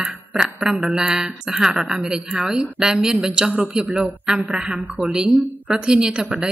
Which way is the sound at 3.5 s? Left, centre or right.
Right.